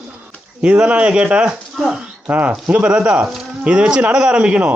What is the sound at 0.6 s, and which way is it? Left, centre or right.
Speech, centre.